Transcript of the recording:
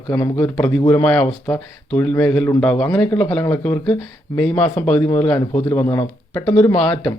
നമുക്കൊരു പ്രതികൂലമായ അവസ്ഥ തൊഴിൽ മേഖലയിൽ ഉണ്ടാവുക, അങ്ങനെയൊക്കെയുള്ള ഫലങ്ങളൊക്കെ ഇവർക്ക് മെയ് മാസം പകുതി മുതൽ അനുഭവത്തിൽ വന്നു കാണാം. പെട്ടെന്നൊരു മാറ്റം.